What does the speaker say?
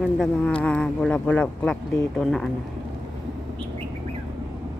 Ganda mga bula-bulaklak dito na ano.